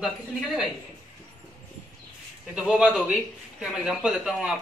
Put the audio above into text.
किससे निकलेगा ये? तो वो बात हो गई। फिर मैं एग्जांपल देता हूँ।